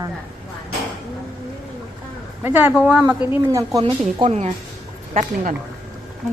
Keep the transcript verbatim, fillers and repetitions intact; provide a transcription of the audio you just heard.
ไม่ใช่เพราะว่าเมื่อกี้นี้มันยังคนไม่ถึงก้นไง แป๊บนึงก่อน